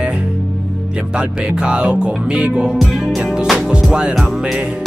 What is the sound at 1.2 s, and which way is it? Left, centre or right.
Music, centre.